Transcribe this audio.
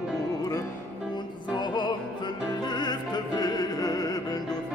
Und sanfte Lüfte weben durch.